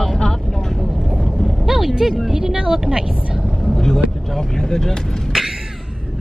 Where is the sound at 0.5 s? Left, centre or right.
Centre.